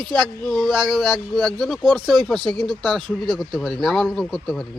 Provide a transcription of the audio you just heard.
একজনে করছে ওই পাশে, কিন্তু তারা সুবিধা করতে পারিনি, আমার মতন করতে পারিনি।